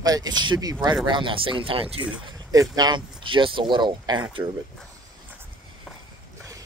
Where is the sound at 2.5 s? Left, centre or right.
Right.